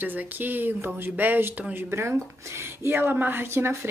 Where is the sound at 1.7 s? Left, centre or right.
Right.